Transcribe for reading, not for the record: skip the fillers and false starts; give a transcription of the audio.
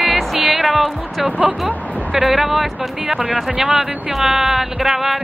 Si he grabado mucho o poco, pero he grabado a escondidas porque nos han llamado la atención al grabar.